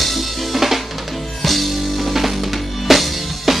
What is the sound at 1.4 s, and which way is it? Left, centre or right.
Music, centre.